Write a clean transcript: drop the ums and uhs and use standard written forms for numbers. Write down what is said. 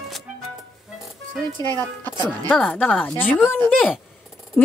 そういう違いがあったんだね。だから自分で。